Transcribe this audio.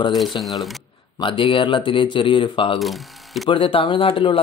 പ്രദേശങ്ങളും മധ്യ കേരളത്തിലെ ചെറിയൊരു ഭാഗവും ഇപ്പോഴത്തെ തമിഴ്നാട്ടിലുള്ള